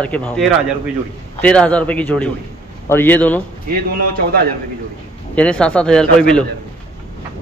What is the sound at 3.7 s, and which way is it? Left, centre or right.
Speech, right.